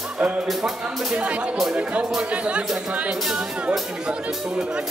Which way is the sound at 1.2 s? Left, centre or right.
Right.